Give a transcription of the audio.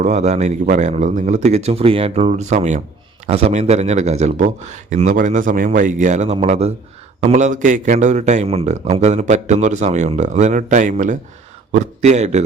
അതാണ് എനിക്ക് പറയാനുള്ളത്. നിങ്ങൾ തികച്ചും ഫ്രീ ആയിട്ടുള്ളൊരു സമയം, ആ സമയം തിരഞ്ഞെടുക്കുക. ചിലപ്പോൾ ഇന്ന് പറയുന്ന സമയം വൈകിയാലും നമ്മളത് കേൾക്കേണ്ട ഒരു ടൈമുണ്ട്, നമുക്കതിന് പറ്റുന്നൊരു സമയമുണ്ട്. അതിനൊരു ടൈമിൽ വൃത്തിയായിട്ട്.